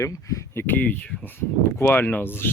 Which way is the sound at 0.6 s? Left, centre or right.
Left.